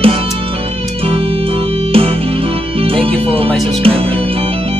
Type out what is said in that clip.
Thank you for my subscriber.